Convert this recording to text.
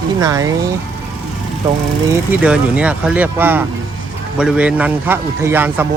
ที่ไหน ตรงนี้ที่เดินอยู่เนี่ยเขาเรียกว่า บริเวณนันทอุทยานสโม